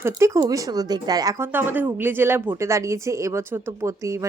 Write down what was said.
সত্যি খুবই সুন্দর দেখতে। আর এখন তো আমাদের হুগলি জেলায় ভোটে দাঁড়িয়েছে এবছর তো প্রতি।